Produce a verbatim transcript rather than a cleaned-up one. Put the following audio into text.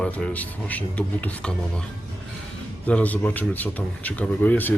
To jest właśnie do butów kanała. Zaraz zobaczymy, co tam ciekawego jest.